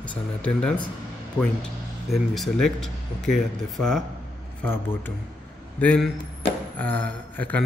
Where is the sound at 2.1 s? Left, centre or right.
Centre.